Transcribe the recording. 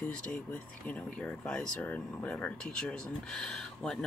Tuesday with, you know, your advisor and whatever, teachers and whatnot.